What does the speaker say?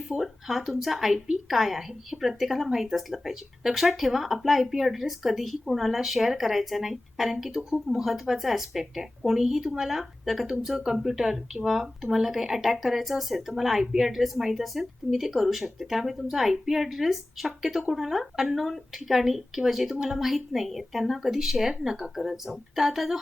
4 हा तुमचा IP काय आहे हे प्रत्येकाला माहीत असलं पाहिजे. लक्षात ठेवा, आपला IP address कधीही कोणाला शेअर करायचा नाही, कारण की तो खूप महत्त्वाचा ॲस्पेक्ट आहे. कोणीही तुम्हाला जर का तुमचं कम्प्युटर किंवा तुम्हाला काही अटॅक करायचं असेल तर मला IP address माहीत असेल तर मी ते करू शकते. त्यामुळे तुमचा IP address शक्यतो कोणाला अननोन ठिकाणी किंवा जे तुम्हाला माहीत नाहीये त्यांना कधी शेअर नका करत जाऊ. तर आता जो